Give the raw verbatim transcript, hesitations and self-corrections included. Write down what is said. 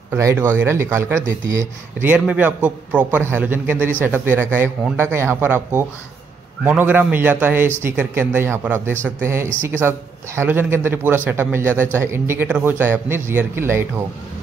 Ride वगैरह निकाल कर देती है। रियर में भी आपको प्रॉपर हेलोजन के अंदर ही सेटअप दे रखा है। होंडा का यहाँ पर आपको मोनोग्राम मिल जाता है स्टिकर के अंदर, यहाँ पर आप देख सकते हैं। इसी के साथ हेलोजन के अंदर ही पूरा सेटअप मिल जाता है, चाहे इंडिकेटर हो चाहे अपनी रियर की लाइट हो।